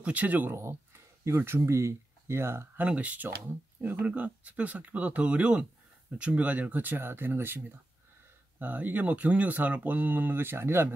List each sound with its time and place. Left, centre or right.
0.0 s speech: centre
0.6 s speech: right
2.8 s speech: centre